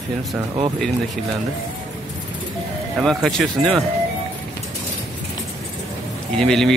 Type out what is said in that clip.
Aferin sana. Oh, elim de kirlendi. Hemen kaçıyorsun değil mi? Gideyim elimi.